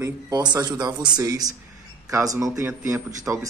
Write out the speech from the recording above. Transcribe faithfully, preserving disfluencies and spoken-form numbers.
Possa ajudar vocês, caso não tenha tempo de estar observando.